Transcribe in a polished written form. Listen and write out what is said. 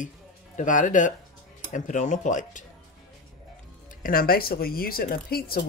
Divided up and put on a plate. And I'm basically using a pizza.